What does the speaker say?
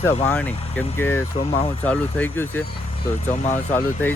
વાવણી, કેમ કે ચોમાસું ચાલુ થઈ ગયું છે, તો ચોમાસું ચાલુ થઈ.